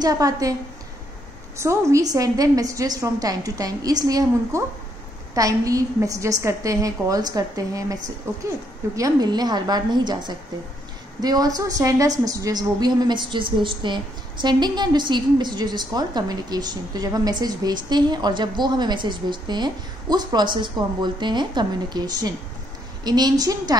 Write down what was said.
जा पाते। So we send them messages from time to time, इसलिए हम उनको टाइमली मैसेजेस करते हैं, कॉल्स करते हैं, मैसेज, ओके, क्योंकि हम मिलने हर बार नहीं जा सकते। They also send us messages, वो भी हमें मैसेजेस भेजते हैं। Sending and receiving messages is called communication. तो जब हम मैसेज भेजते हैं और जब वो हमें मैसेज भेजते हैं, उस प्रोसेस को हम बोलते हैं communication. In ancient